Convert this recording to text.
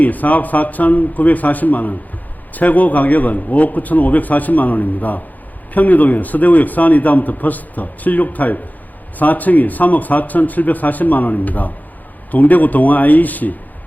4억 4,940만원, 최고 가격은 5억 9,540만원입니다. 평리동의 서대구역 서한이다음 더 퍼스트 76타입 4층이 3억 4,740만원입니다. 동대구 동아 IEC.